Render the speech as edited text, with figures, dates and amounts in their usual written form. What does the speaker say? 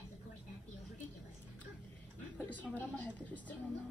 Put this on, but I might have to just tell my mom.